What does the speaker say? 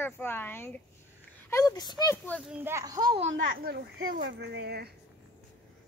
Terrifying. Hey, look, a snake lives in that hole on that little hill over there.